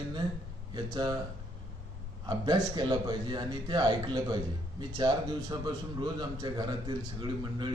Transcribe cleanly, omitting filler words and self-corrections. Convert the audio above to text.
याचा अभ्यास केला पाहिजे आणि ते ऐकलं पाहिजे. मी 4 दिवसापासून रोज आमच्या घरातील सगळी मंडळी.